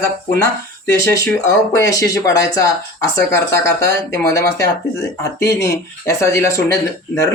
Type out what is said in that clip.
पुन्हा तो यशस्वी अपयशस्वी पडायचा. असं करता करता ते मदमस्त हत्तीने यसाजीला सोडण्यात धरलं.